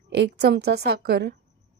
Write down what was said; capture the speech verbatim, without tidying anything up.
एक चमचा साखर.